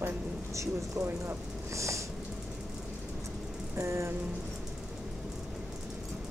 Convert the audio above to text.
When she was growing up.